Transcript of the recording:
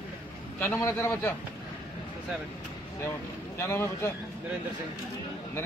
क्या नंबर है तेरा बच्चा? 7। 7। क्या नाम है बच्चा? नरेंद्र सिंह।